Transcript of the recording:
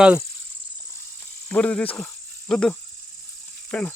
కాదు, బురద తీసుకో, రుద్దు. పెండ.